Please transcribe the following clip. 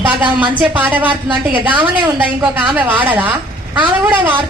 బాగా మంచిగా పాట పాడుతుందంటే ఇక గామనే ఉందా, ఇంకొక ఆమె వాడదా? ఆమె కూడా.